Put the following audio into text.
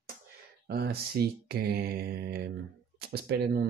Así que esperen un